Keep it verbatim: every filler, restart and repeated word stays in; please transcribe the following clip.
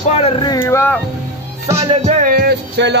Para arriba, sale de este lado.